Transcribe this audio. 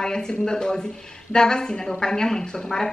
A segunda dose da vacina, meu pai e minha mãe, que só tomaram a